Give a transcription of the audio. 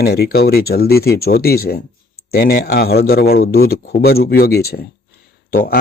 Recovery જલ્દીથી જોતી છે તેને આ હળદરવાળું દૂધ ખૂબ જ ઉપયોગી છે. તો આ